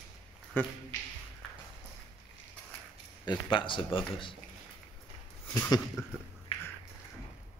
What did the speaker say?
There's bats above us.